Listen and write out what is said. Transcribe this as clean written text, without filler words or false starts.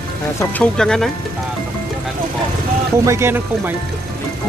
ស្រុកឈូកចឹងណា បាទស្រុកខេត្តបង ភូមិអីគេហ្នឹងភូមិអី?